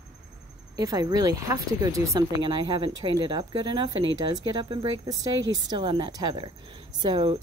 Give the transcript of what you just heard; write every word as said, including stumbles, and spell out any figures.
If I really have to go do something and I haven't trained it up good enough and he does get up and break the stay, he's still on that tether. So.